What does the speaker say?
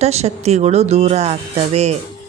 ಶಕ್ತಿಗಳು ದೂರ ಆಗ್ತವೆ.